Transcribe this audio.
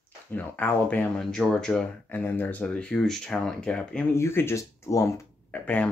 You know, Alabama and Georgia, and then there's a huge talent gap. I mean, you could just lump Bama